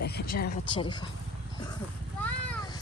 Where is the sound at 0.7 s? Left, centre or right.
Centre.